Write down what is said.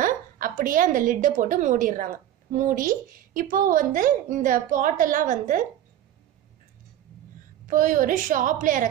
அப்படியே அந்த லிட்டை போட்டு மூடிடுறாங்க. மூடி இப்போ வந்து இந்த பாட்டெல்லாம் வந்து போய் ஒரு ஷாப்பில்.